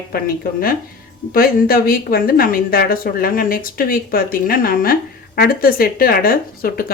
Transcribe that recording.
பண்ணிக்கோங்க. இப்போ இந்த வீக் வந்து நம்ம இந்த அடை சுடலாங்க. நெக்ஸ்ட் வீக் பார்த்திங்கன்னா நாம் அடுத்த செட்டு அடை சுட்டு.